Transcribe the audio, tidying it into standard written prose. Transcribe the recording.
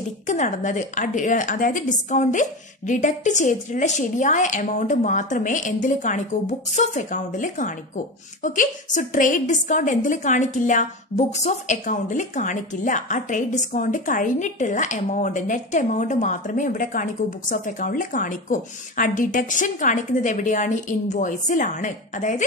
ശരിക്കും നടന്നത്, അതായത് ഡിസ്കൗണ്ട് ഡിഡക്ട് ചെയ്തിട്ടുള്ള ശരിയായ എമൗണ്ട് മാത്രമേ എന്തിൽ കാണിക്കൂ? ബുക്സ് ഓഫ് അക്കൗണ്ടിൽ കാണിക്കൂ. Okay, so trade discount എന്തിൽ കാണിക്കില്ല? ബുക്സ് ഓഫ് അക്കൗണ്ടിൽ കാണിക്കില്ല. ആ ട്രേഡ് ഡിസ്കൗണ്ട് കഴിഞ്ഞിട്ടുള്ള amount, net amount മാത്രമേ ഇവിടെ കാണിക്കൂ, ബുക്സ് ഓഫ് അക്കൗണ്ടിൽ കാണിക്കൂ. ആ ഡിഡക്ഷൻ കാണിക്കുന്നത് എവിടെയാണ്? ഇൻവോയ്സിലാണ്. അതായത്